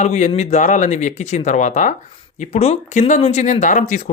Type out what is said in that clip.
4, 8 దారాలు అనేవి ఎక్కించిన తర్వాత ఇప్పుడు కింద నుంచి నేను దారం తీసుకుంటాను.